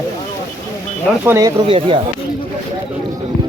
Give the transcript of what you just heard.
301 રૂપિયા થયા.